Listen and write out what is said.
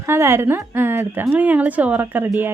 അതായിരുന്നു എടുത്തത്. അങ്ങനെ ഞങ്ങൾ ചോറൊക്കെ റെഡിയാക്കി.